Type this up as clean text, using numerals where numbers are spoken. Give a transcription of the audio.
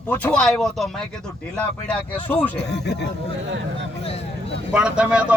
પૂછવા આવ્યો તો મેં કીધું ઢીલા પડ્યા કે શું છે, પણ તમે તો.